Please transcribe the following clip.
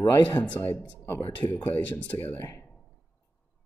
Right hand sides of our two equations together.